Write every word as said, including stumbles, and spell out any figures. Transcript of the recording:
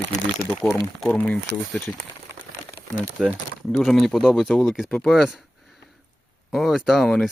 Такий, дивіться, до корму. Корму їм ще вистачить на це. Дуже мені подобаються вулики з П П С. Ось там вони.